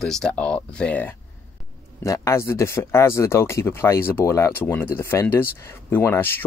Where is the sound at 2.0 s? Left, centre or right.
Left.